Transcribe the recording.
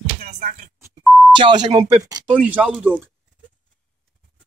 Teraz na krku. Ale však mám úplne plný žalúdok.